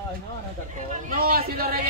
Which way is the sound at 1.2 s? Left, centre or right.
Right.